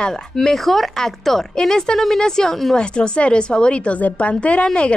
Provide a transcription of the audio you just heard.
Mejor actor. En esta nominación, nuestros héroes favoritos de Pantera Negra,